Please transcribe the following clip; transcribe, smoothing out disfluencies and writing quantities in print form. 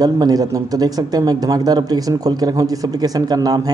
मणिरत्नम। तो देख सकते हैं मैं एक धमाकेदार एप्लीकेशन खोल के रखा हूँ जिस एप्लीकेशन का नाम है।